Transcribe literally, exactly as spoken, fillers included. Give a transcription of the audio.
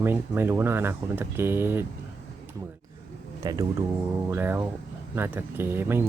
ไม่ไม่รู้นะอนาคตมันจะเก๊ เหมือน แต่ดูดูแล้วน่าจะเก๊ไม่